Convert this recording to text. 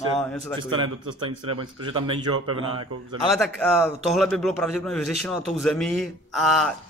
No, něco přistane do stanice nebo něco, protože tam není, že jo, pevná jako země. Ale tak tohle by bylo pravděpodobně vyřešeno tou zemí a